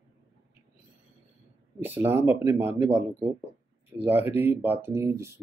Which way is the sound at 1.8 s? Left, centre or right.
Centre.